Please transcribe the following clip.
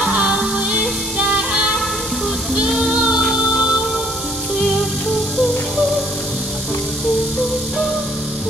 I wish that I could do to you.